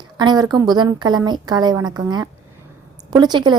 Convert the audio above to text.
அனைவருக்கும் புதன்கிழமை காலை வணக்கங்க. புளிச்சக்கீரை.